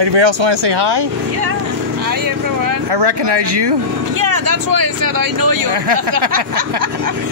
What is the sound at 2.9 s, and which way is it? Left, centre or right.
Speech, right.